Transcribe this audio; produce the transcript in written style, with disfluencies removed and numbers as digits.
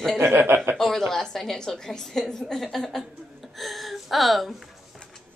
Over the last financial crisis.